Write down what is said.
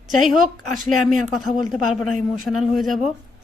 যাই হোক, আসলে আমি আর কথা বলতে পারবো না, ইমোশনাল হয়ে যাব।